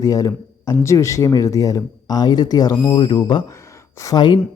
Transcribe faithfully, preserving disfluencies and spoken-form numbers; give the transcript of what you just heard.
എഴുതിയാലും അഞ്ച് വിഷയം എഴുതിയാലും ആയിരത്തി അറുന്നൂറ് രൂപ ഫൈൻ.